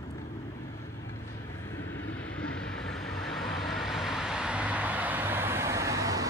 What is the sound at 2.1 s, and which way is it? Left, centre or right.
Vehicle, centre.